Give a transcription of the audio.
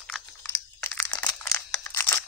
(no speech)